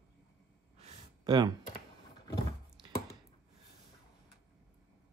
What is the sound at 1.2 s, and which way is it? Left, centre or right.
Speech, centre.